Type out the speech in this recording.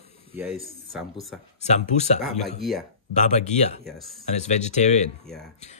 Yeah, it's sambusa. Sambusa. Babagia. Babagia. Yes. And it's vegetarian. Yeah.